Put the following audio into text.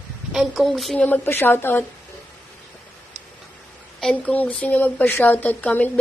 And kung gusto niyo magpa-shoutout, comment.